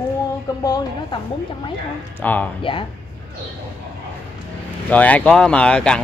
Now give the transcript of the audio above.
Mua combo thì nó tầm 400 mấy thôi. Dạ. Rồi ai có mà cần.